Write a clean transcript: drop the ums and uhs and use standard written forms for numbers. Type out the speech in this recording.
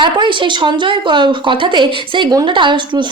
তারপরে সেই সঞ্জয়ের কথাতে সেই গুন্ডাটা।